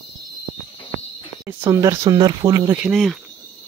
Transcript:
सुंदर सुंदर फूल हो रखे ना यहाँ।